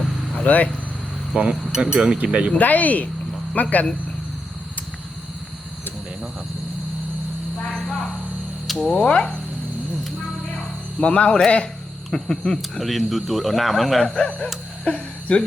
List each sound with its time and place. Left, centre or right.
0.4 s speech: left
1.3 s speech: right
1.7 s speech: centre
2.6 s speech: left
8.8 s speech: centre
11.0 s speech: left
12.8 s speech: centre
14.0 s speech: left